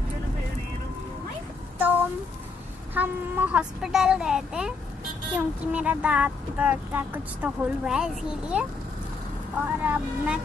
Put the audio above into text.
तो हम हॉस्पिटल गए थे क्योंकि मेरा दांत का कुछ तो होल हुआ है, इसीलिए। और अब मैं।